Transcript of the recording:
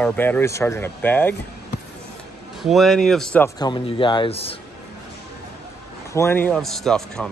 Our batteries charging a bag. Plenty of stuff coming, you guys. Plenty of stuff coming.